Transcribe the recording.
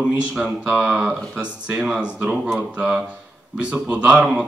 Mišljen ta scena z drogo, da v bistvu poudarimo.